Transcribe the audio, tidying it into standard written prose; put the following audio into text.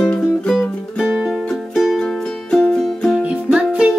If not for